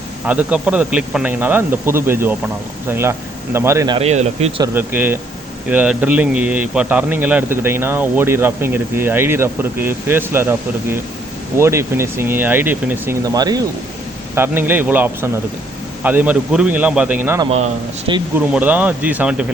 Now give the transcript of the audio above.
அதுக்கப்புறம் அதை கிளிக் பண்ணிங்கன்னா தான் இந்த புது பேஜ் ஓப்பன் ஆகும், சரிங்களா? இந்த மாதிரி நிறைய இதில் ஃபியூச்சர் இருக்குது. இதில் ட்ரில்லிங்கு, இப்போ டர்னிங்கெல்லாம் எடுத்துக்கிட்டிங்கன்னா ஓடி ரஃபிங் இருக்குது, ஐடி ரஃப் இருக்குது, ஃபேஸில் ரஃப் இருக்குது, ஓடி finishing, ID finishing, இந்த மாதிரி டர்னிங்லேயே இவ்வளோ ஆப்ஷன் இருக்குது. அதே மாதிரி குருவிங்கெல்லாம் பார்த்தீங்கன்னா நம்ம ஸ்ட்ரெயிட் குரு மட்டும் தான் G75.